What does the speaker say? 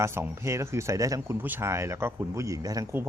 สองเพศก็คือใส่ได้ทั้งคุณผู้ชายแล้วก็คุณผู้หญิงได้ทั้งคู่